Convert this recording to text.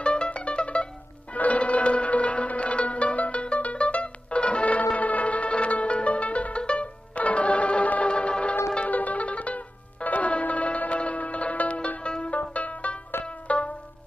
(no speech)